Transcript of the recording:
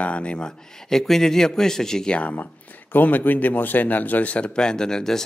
anima. E quindi Dio a questo ci chiama. Come quindi Mosè innalzò il serpente nel deserto,